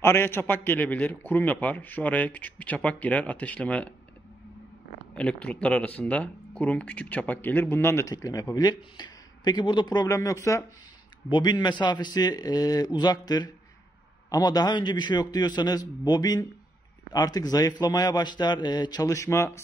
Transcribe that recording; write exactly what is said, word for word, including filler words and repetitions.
Araya çapak gelebilir. Kurum yapar. Şu araya küçük bir çapak girer. Ateşleme elektrotlar arasında kurum küçük çapak gelir. Bundan da tekleme yapabilir. Peki burada problem yoksa bobin mesafesi e, uzaktır. Ama daha önce bir şey yok diyorsanız bobin artık zayıflamaya başlar. E, çalışma.